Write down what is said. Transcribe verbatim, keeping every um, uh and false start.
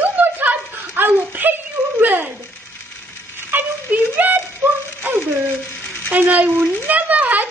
More times, I will paint you red. And you'll be red forever. And I will never have.